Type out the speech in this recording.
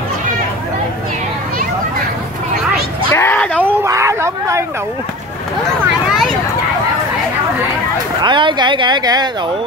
Kìa đủ ba lụm lên đủ. Trời ơi kìa kìa kìa đủ.